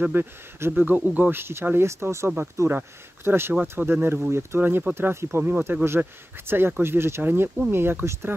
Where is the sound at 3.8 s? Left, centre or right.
Right.